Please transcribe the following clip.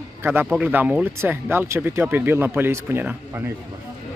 Kada pogledamo ulice, da li će biti opet Bilino polje ispunjeno? Pa neće baš.